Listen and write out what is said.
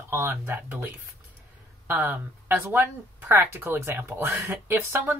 on that belief. As one practical example, if someone